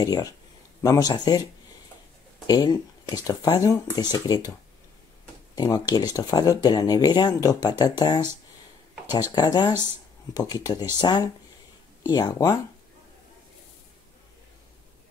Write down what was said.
Vamos a hacer el estofado de secreto. Tengo aquí el estofado de la nevera, dos patatas chascadas, un poquito de sal y agua.